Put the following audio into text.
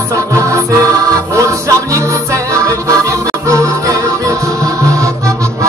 Są chłopcy od Żabnicy, my lubimy wódkę pić.